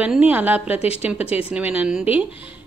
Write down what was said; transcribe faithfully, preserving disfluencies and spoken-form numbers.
ఇవన్నీ అలా ప్రతిష్ఠింప చేసినవేనండి.